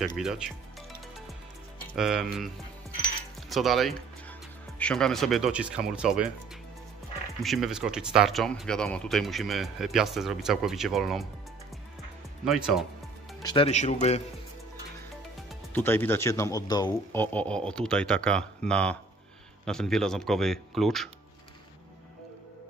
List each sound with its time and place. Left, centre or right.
0.2 s speech: centre
2.0 s speech: centre
3.4 s speech: centre
7.4 s speech: centre
12.4 s speech: centre
13.4 s speech: centre
13.7 s speech: left
15.7 s speech: centre